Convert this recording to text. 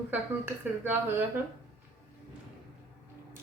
শাশুড়িকে খেতে দেওয়া হয়ে গেছে।